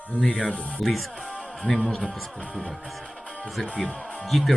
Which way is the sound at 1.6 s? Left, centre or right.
Left.